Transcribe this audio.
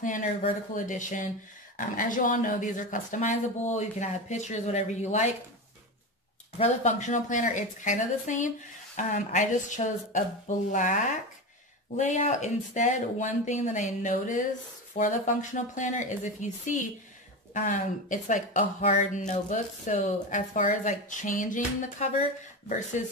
Planner Vertical Edition. As you all know, these are customizable. You can add pictures, whatever you like. For the functional planner, it's kind of the same. I just chose a black layout instead. One thing that I noticed for the functional planner is if you see, it's like a hard notebook. So as far as like changing the cover versus